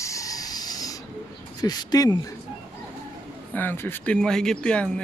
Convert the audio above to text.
15. Yan, 15 mahigit yan.